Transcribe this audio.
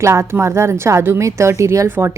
Cloth மாதிரி தான் இருந்துச்சு. அதுவுமே 30 ரியால் 40.